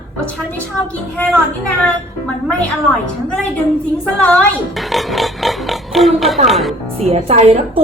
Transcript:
ก็ฉันไม่ชอบกินแครอทนี่นา มันไม่อร่อย ฉันก็เลยดึงทิ้งซะเลย คุณลุงกระต่ายเสียใจและโก